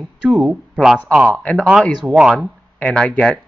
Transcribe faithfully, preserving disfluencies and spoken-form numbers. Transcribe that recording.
two plus r, and r is one, and I get